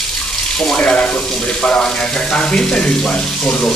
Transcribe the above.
Como era la costumbre para bañarse acá, en fin, pero igual, por lo